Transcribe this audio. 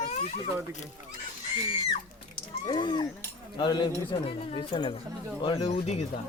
আর পিছনে যা, পিছনে যা, ওর ওদিকে যা।